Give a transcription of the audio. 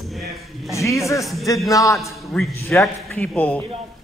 Jesus did not reject people.